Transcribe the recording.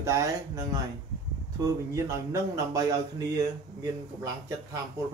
តែហ្នឹងហើយធ្វើវិញ្ញាណឲ្យនឹងដើម្បីឲ្យគ្នាមានកម្លាំងចិត្តថាមពល។